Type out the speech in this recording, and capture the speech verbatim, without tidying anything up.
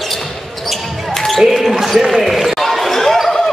Aiden J.